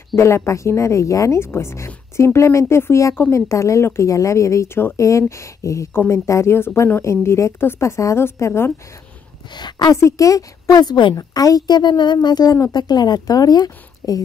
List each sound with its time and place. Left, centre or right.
0.2 s speech: left
9.5 s a woman's voice: left
9.9 s speech: left
10.8 s a woman's voice: left